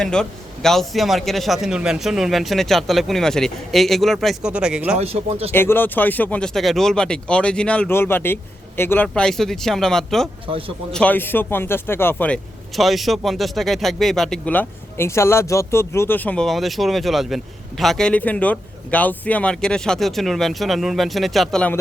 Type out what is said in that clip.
Road, Gausia মার্কেটের সাথে নূর mansion, নূর ম্যানশনের চারতলায় পূর্ণিমা শাড়ি। এগুলোর প্রাইস কত টাকা? এগুলো 650। এগুলোও 650 টাকায় roll batik, original roll batik. এগুলোর প্রাইসও দিচ্ছি আমরা মাত্র 650। 650 টাকা অফারে। 650 টাকায় থাকবে এই বাটিকগুলা। ইনশাল্লাহ যত দ্রুত সম্ভব আমাদের শোরুমে চলে আসবেন। ঢাকা এলিফেন্ট রোড, গাউসিয়া মার্কেটের সাথে হচ্ছে নূর ম্যানশন, আর নূর ম্যানশনের চারতলা আমাদের।